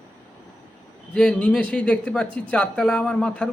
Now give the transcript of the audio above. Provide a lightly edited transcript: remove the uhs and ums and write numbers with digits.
যে নিমেষেই দেখতে পাচ্ছি চারতলা আমার মাথার।